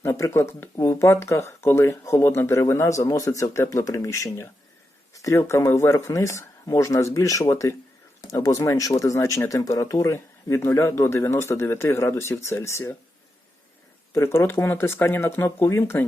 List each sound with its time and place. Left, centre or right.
0.0 s speech: left
5.1 s a sound: left
5.5 s speech: left
14.1 s speech: left